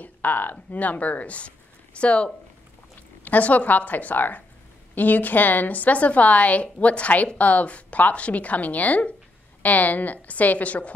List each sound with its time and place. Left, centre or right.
0.0 s a woman's voice: left